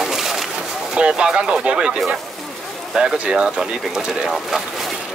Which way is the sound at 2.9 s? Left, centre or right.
Centre.